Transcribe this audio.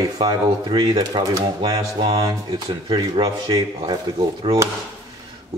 503 that probably won't last long. It's in pretty rough shape. I'll have to go through it.